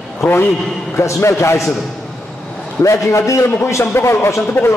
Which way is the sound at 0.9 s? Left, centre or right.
Left.